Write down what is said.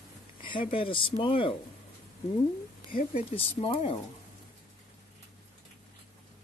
How about a smile? Hmm? How about a smile?